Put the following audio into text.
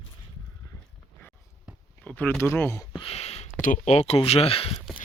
Попри дорогу, то око вже.